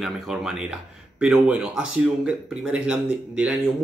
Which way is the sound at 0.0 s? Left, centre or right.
Centre.